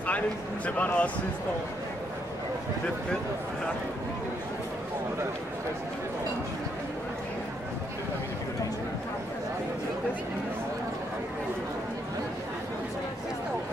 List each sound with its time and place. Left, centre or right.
0.7 s speech: left